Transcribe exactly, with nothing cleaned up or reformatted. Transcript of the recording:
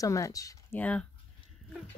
So much. Yeah.